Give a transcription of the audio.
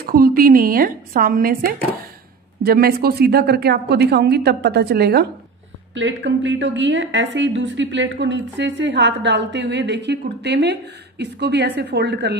खुलती नहीं है सामने से। जब मैं इसको सीधा करके आपको दिखाऊंगी तब पता चलेगा। प्लेट कंप्लीट हो गई है। ऐसे ही दूसरी प्लेट को नीचे से हाथ डालते हुए देखिए कुर्ते में इसको भी ऐसे फोल्ड कर।